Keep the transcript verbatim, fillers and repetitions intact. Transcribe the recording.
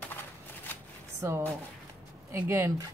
So again,